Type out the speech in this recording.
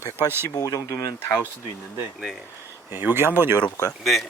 185 정도면 닿을 수도 있는데. 네. 예, 여기 한번 열어볼까요? 네.